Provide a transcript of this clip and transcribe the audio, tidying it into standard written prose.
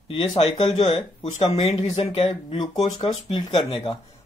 ये साइकिल जो है उसका मेन रीजन क्या है, ग्लूकोज का स्प्लिट करने का।